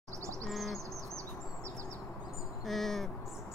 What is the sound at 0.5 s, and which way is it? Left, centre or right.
Bird, centre.